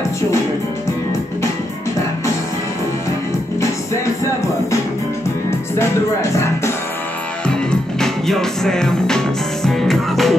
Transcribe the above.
Children. Sam Sever. Step the rest. Yo, Sam.